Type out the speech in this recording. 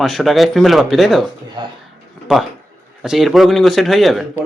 500 টাকায় female puppy, তাই তো? হ্যাঁ। বাহ। আচ্ছা, এরপরেও কি নেগোসিয়েট হয়ে যাবে?